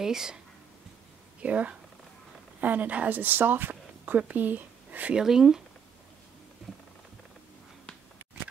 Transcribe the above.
Here, and it has a soft, grippy feeling.